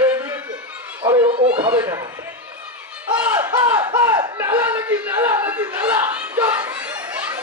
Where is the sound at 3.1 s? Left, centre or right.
Centre.